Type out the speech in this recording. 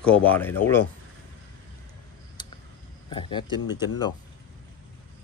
Khô bò đầy đủ luôn. Đây, 99 luôn.